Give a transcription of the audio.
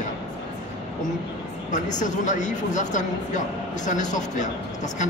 Und man ist ja so naiv und sagt dann, ja, ist ja eine Software. Das kann